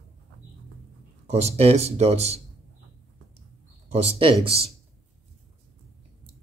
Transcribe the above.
Cos x dot cos x.